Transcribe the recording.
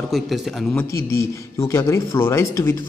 को एक तरह से अनुमति दी कि वो क्या करे, फ्लोराइज्ड विद।